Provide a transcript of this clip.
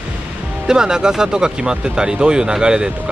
で、まあ長さとか決まってたり、どういう流れでとか。